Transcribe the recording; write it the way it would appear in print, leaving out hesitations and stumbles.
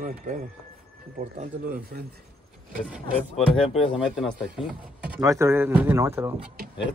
No hay pedo. Importante es lo de enfrente. Es, por ejemplo, ya se meten hasta aquí. No, este no, este no.